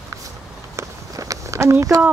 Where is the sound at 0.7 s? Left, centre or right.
Right.